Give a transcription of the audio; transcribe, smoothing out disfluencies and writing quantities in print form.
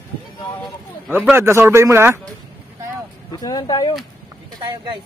Ano Brad, na-survey mo na? Dito na lang tayo. Dito tayo, guys.